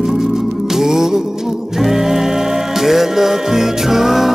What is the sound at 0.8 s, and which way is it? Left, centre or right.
Music, centre.